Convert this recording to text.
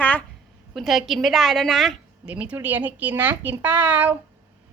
คุณเธอกินไม่ได้แล้วนะ เดี๋ยวมีทุเรียนให้กินนะ กินเปล่า